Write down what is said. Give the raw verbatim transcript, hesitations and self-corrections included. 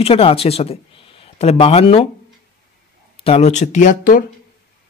কিছুটা আছে এর সাথে। তাহলে বাহান্ন, তাহলে হচ্ছে তিয়াত্তর।